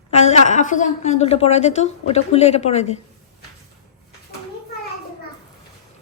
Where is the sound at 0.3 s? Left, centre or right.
Left.